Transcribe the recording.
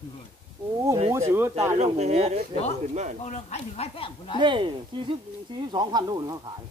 โอ้ หมูสือตายแล้วหมู ขึ้นมา เอาเรื่องขายถึงขายแพงพุ่นนะ นี่ 42,000 โลนึงเขาขาย